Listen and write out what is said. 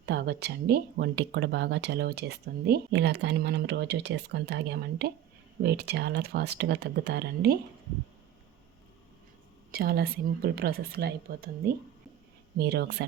తాగొచ్చండి. ఒంటికి కూడా బాగా చలువ చేస్తుంది. ఇలా కానీ మనం రోజు చేసుకొని తాగామంటే వెయిట్ చాలా ఫాస్ట్గా తగ్గుతారండి. చాలా సింపుల్ ప్రాసెస్లో అయిపోతుంది. మీరు ఒకసారి.